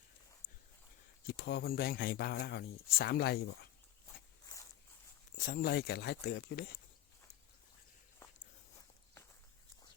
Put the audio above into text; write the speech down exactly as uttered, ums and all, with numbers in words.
ที่พ่อเพิ่นแบ่งให้บ่าวลาวนี่สามไร่บ่ สามไร่ก็หลายเติบอยู่เด้